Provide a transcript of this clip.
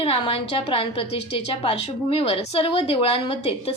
रामांच्या प्राणप्रतिष्ठेच्या पार्श्वभूमीवर सर्व देवळांमध्ये.